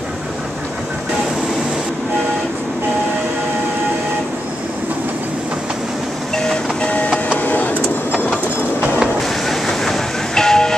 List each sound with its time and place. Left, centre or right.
6.3 s train: centre
7.4 s vehicle: left
9.5 s train: centre